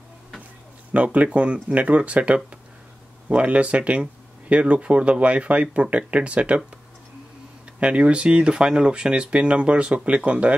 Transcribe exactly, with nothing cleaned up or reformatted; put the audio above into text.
Now click on network setup, wireless setting. Here look for the Wi-Fi protected setup, and you will see the final option is PIN number, so click on that.